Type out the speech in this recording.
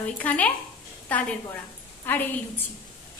ওইখানে তালের বড়া আর এই লুচি।